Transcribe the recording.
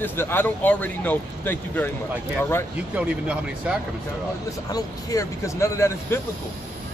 That I don't already know. Thank you very much. I can't. All right? You don't even know how many sacraments there are. Listen, I don't care because none of that is biblical.